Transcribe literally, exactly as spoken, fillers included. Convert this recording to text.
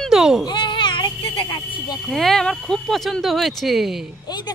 সুন্দর। হ্যাঁ হ্যাঁ, আরেকটা দেখাচ্ছি দেখো। হ্যাঁ, আমার খুব পছন্দ হয়েছে। এই।